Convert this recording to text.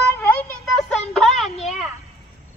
人民的审判年。